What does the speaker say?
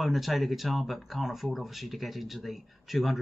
Own a Taylor guitar, but can't afford obviously to get into the 200